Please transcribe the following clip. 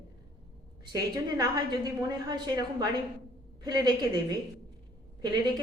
সেই জন্যে না হয় যদি মনে হয় সেই রকম বাড়ি ফেলে রেখে দেবে, ফেলে রেখে।